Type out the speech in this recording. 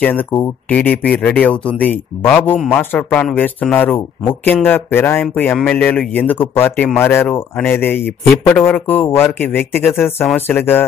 TDP ready అవుతుంది. బాబు master plan వేస్తున్నారు. ముఖ్యంగా ఫిరాయింపు ఎమ్మెల్యేలు ఎందుకు పార్టీ మారారు అనేదే ఇప్పటి వరకు వారికి వ్యక్తిగత సమస్యలుగా.